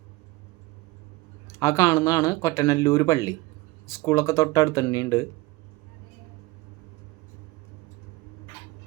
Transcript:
ആ കാണുന്നതാണ് കൊറ്റനല്ലൂർ പള്ളി. സ്കൂളൊക്കെ തൊട്ടടുത്ത് തന്നെയുണ്ട്.